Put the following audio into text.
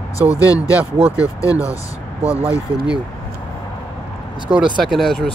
So then death worketh in us, but life in you. Let's go to 2 Esdras.